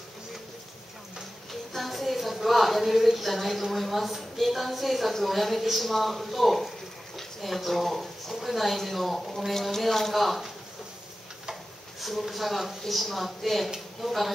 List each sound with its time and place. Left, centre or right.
1.5 s a woman's voice: centre
7.2 s a sound: centre
8.4 s speech: centre
12.0 s speech: centre